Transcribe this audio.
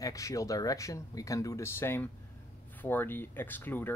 Axial direction. We can do the same for the excluder.